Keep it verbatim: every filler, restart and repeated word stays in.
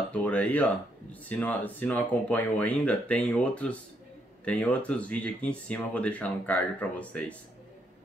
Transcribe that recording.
Trator aí, ó. Se não, se não acompanhou ainda, tem outros, tem outros vídeos aqui em cima, vou deixar no card pra vocês.